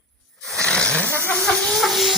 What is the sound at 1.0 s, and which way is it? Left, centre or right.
Hiss, left.